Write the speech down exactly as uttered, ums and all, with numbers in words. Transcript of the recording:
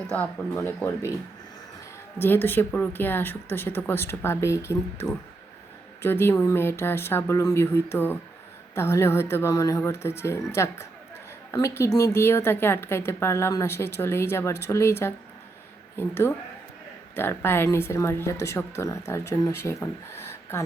তো আপন মনে করবেই, যেহেতু সে পরকীয়া আসক্ত, সে তো কষ্ট পাবেই। কিন্তু যদি ওই মেয়েটা স্বাবলম্বী হইতো, তাহলে হয়তো বা মনে করতো যে যাক, আমি কিডনি দিয়েও তাকে আটকাইতে পারলাম না, সে চলেই যাবার চলেই যাক। কিন্তু তার পায়ের নিচের মাটিটা তো শক্ত না, তার জন্য সে এখন।